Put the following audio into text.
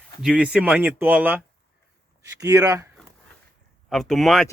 JVC магнітола, шкіра, автомат.